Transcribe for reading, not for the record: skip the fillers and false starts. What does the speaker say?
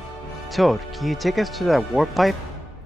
Toad, can you take us to that warp pipe?